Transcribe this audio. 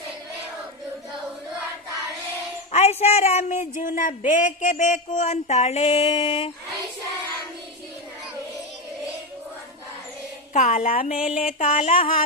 ಐಷಾರಾಮಿ ಜೀವನ ಬೇಕೇ ಬೇಕು ಅಂತಾಳೆ. ಕಾಲ ಮೇಲೆ ಕಾಲ.